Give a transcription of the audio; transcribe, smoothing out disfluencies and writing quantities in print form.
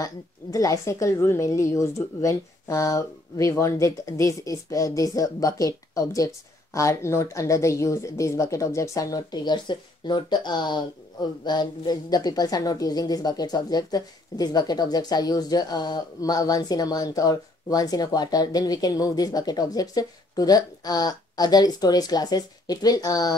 The lifecycle rule mainly used when we want that these bucket objects are not under the use, these bucket objects are not triggers, not the peoples are not using these bucket objects. These bucket objects are used once in a month or once in a quarter. Then we can move these bucket objects to the other storage classes. It will